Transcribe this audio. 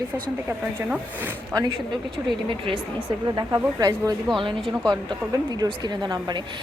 Fashion থেকে আপনার জন্য অনেক সুন্দর কিছু রেডিমেড ড্রেস নিয়ে সেগুলো দেখাবো, প্রাইস বলে দিব। অনলাইনের জন্য কন্ট্যাক্ট করবেন ভিডিওর স্ক্রিনে দেওয়া নাম্বারে।